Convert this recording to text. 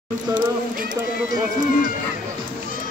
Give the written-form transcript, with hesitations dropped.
Tout à l'heure, 4, 3, 6.